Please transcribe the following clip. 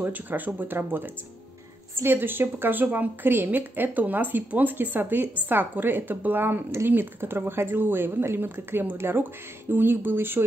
Очень хорошо будет работать. Следующее покажу вам кремик. Это у нас японские сады сакуры. Это была лимитка, которая выходила у Avon, лимитка кремов для рук. И у них был еще